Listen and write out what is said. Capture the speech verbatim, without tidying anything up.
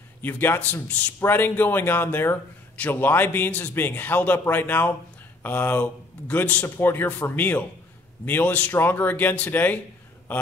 You've got some spreading going on there. July beans is being held up right now. Uh, good support here for meal. Meal is stronger again today.